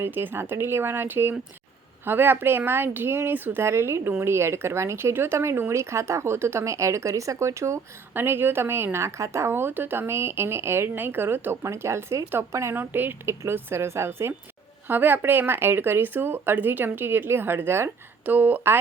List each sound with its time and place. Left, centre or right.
0.0 s a woman's voice: right
3.6 s speech: right
8.1 s a woman's voice: right
11.6 s speech: right
12.7 s a woman's voice: right
14.8 s a woman's voice: right
18.3 s a woman's voice: right